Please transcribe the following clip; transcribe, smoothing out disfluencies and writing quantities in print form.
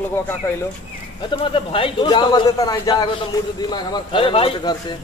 लोग का कहलो? अरे तो मतलब भाई दोस्त जा मत देता नहीं जाएगा तो मूड दिमाग हमार अरे भाई। घर से।